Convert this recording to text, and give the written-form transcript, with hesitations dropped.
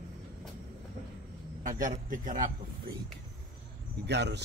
I gotta pick it up a fig. You gotta.